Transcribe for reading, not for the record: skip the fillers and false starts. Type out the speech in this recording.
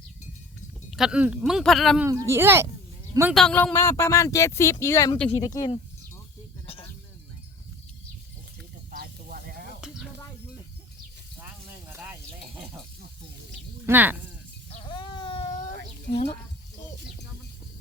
คันมึงพัดลำอีเอื้อย มึงต้องลงมาประมาณ 70 อีเอื้อย มึงจังสิได้กิน 60 ก็ได้ลังหนึ่งเลย 60 ก็ตายตัวแล้ว ลังหนึ่งก็ได้อยู่แล้ว น่ะ หยังลูก